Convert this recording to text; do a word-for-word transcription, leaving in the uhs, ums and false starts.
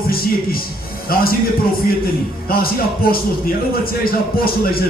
Profeseetjies. Daar is nie meer profete nie. Daar is nie apostels nie. Ou wat sê hy is 'n apostel, hy is 'n